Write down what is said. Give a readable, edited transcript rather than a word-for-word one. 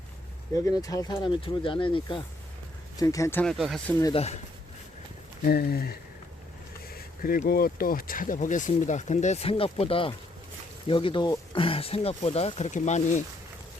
여기는 잘 사람이 들어오지 않으니까 지금 괜찮을 것 같습니다. 예. 그리고 또 찾아보겠습니다. 근데 생각보다 여기도 생각보다 그렇게 많이.